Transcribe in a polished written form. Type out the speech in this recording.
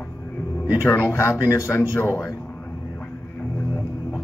Eternal happiness and joy.